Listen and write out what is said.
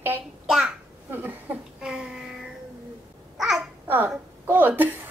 꽃.